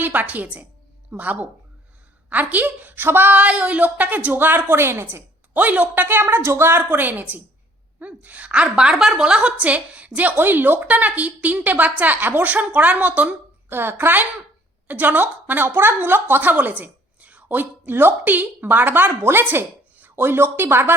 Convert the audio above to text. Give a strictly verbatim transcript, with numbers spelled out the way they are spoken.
পাঠিয়েছে। ভাবো আর কি, সবাই ওই লোকটাকে জোগাড় করে এনেছে, ওই লোকটাকে আমরা জোগাড় করে এনেছি। হুম, আর বারবার বলা হচ্ছে যে ওই লোকটা নাকি তিনটে বাচ্চা অ্যাবর্শন করার মতন ক্রাইম জনক, মানে অপরাধমূলক কথা বলেছে। ওই লোকটি বারবার বলেছে, ওই লোকটি বারবার।